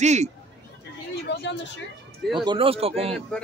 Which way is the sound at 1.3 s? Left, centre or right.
Left.